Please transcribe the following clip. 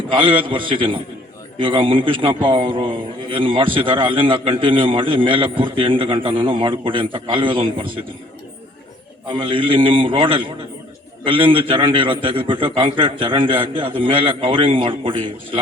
ಕಾಲುವೆದು ಬರ್ಸಿದ್ದೀನಿ ನಾನು. ಇವಾಗ ಮುನಿಕೃಷ್ಣಪ್ಪ ಅವರು ಏನು ಮಾಡಿಸಿದ್ದಾರೆ, ಅಲ್ಲಿಂದ ಕಂಟಿನ್ಯೂ ಮಾಡಿ ಮೇಲೆ ಪೂರ್ತಿ 8 ಗಂಟೆನೂ ಮಾಡಿಕೊಡಿ ಅಂತ ಕಾಲುವೆದೊಂದು ಬರ್ಸಿದ್ದೀನಿ. ಆಮೇಲೆ ಇಲ್ಲಿ ನಿಮ್ಮ ರೋಡಲ್ಲಿ ಕಲ್ಲಿಂದ ಚರಂಡಿ ಇರೋ ತೆಗೆದ್ಬಿಟ್ಟು ಕಾಂಕ್ರೀಟ್ ಚರಂಡಿ ಹಾಕಿ ಅದ್ರ ಮೇಲೆ ಕವರಿಂಗ್ ಮಾಡಿಕೊಡಿ.